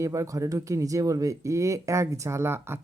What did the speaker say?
এবার ঘরে ঢুকিয়ে নিজে বলবে, এ এক জ্বালা।